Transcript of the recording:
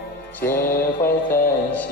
皆怀赞。